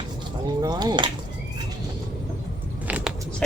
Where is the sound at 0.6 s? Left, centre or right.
Centre.